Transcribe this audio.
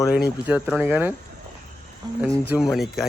എണീപ്പിച്ചത് എത്ര മണിക്കാണ്? 5 മണിക്ക്.